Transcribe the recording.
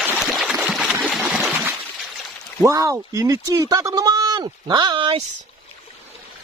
Wow, ini cita teman-teman. Nice.